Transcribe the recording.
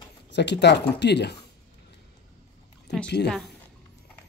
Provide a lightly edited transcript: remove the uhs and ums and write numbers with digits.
Isso aqui tá com pilha? Tem pilha? Acho que tá.